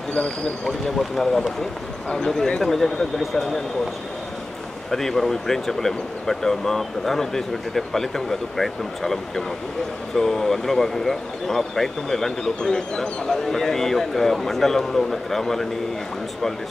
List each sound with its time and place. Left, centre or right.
0.7 s speech: centre
4.9 s speech: centre